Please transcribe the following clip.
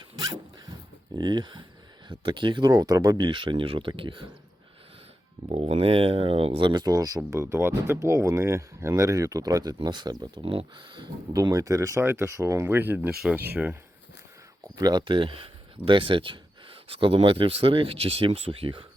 І таких дров треба більше, ніж отаких. Бо вони замість того, щоб давати тепло, вони енергію тут тратять на себе. Тому думайте, рішайте, що вам вигідніше, чи купляти 10 складометрів сирих чи 7 сухих.